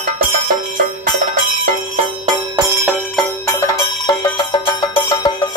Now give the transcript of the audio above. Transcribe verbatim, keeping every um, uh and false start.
(no speech)